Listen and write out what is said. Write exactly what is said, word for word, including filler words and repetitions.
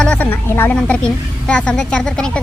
चालू असेल ना, हे लावल्यानंतर पिन, तर समजा चार्जर कनेक्ट.